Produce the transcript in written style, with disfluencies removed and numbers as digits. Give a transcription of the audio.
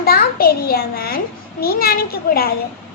தான் பெரியவன் நீ நினைக்க கூடாது.